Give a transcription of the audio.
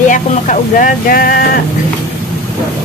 Di ako makaugaga.